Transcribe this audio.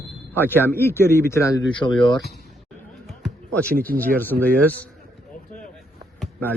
Hakem ilk yarıyı bitiren düdüğü çalıyor. Maçın ikinci yarısındayız.